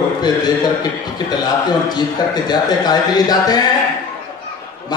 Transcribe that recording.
रुपए देकर के टिकट लाते हैं और जीत करके जाते हैं। काहे के लिए जाते हैं?